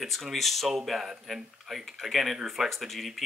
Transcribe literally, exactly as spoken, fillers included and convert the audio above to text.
It's gonna be so bad. And I, again, it reflects the G D P.